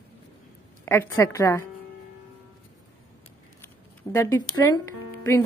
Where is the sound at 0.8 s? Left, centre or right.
Centre.